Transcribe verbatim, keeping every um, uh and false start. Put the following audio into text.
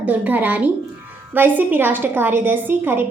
Durgarani, YCP రాష్ట్ర కార్యదర్శి కరి.